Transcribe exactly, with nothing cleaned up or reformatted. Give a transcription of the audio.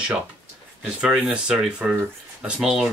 Shop. It's very necessary for a small.